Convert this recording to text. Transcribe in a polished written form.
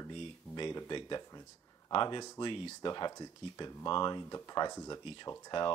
Me made a big difference. Obviously, you still have to keep in mind the prices of each hotel.